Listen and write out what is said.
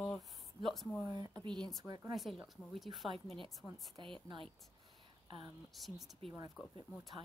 Lots more obedience work. When I say lots more, we do 5 minutes once a day at night, which seems to be when I've got a bit more time.